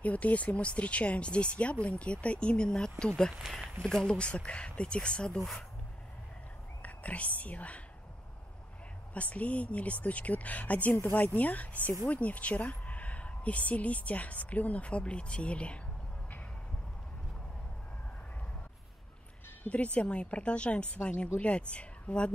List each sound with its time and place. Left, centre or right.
0.0 s a woman's voice: left; by 4.1 s centre
4.1 s a woman's voice: left
6.8 s speech: left
9.1 s a woman's voice: left
19.6 s a woman's voice: left